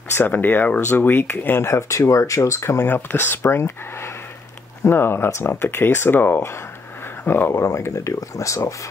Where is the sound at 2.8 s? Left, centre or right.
Left.